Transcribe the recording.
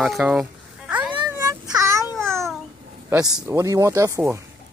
Cone. I want a towel. What do you want that for?